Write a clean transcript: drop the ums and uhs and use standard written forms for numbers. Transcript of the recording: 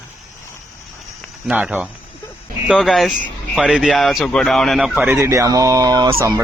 નાઠો. તો ગાઈસ, ફરીથી આવ્યો છું ગોડાઉન અને ફરીથી ડેમો.